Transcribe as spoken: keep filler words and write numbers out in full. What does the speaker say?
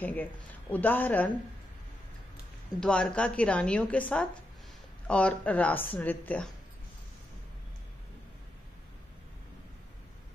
देखेंगे। उदाहरण, द्वारका की रानियों के साथ और रास नृत्य।